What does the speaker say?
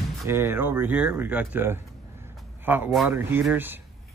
And over here, we got the hot water heaters.